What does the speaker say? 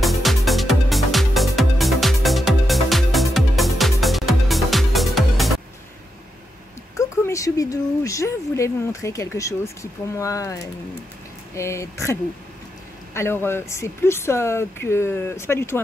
Coucou mes choubidous, je voulais vous montrer quelque chose qui pour moi est très beau. Alors c'est plus que... C'est pas du tout un